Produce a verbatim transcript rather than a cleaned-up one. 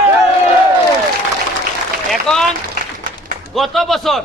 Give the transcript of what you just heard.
এখন গত বছর।